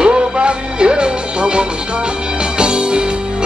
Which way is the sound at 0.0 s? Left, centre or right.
Centre.